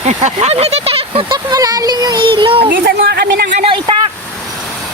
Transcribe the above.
Huwag natatakot ako, malalim yung ilog. Hagisan mo nga kami ng ano, itak.